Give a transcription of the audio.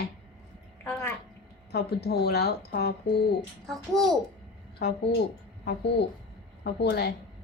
ทอไข่ ทอพุทโธแล้วทอผู้ ทอคู่ ทอผู้ทอผู้ทอผู้อะไร